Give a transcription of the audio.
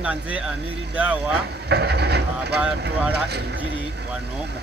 Nga nze Amiri Dawa abatwala enjiri wano.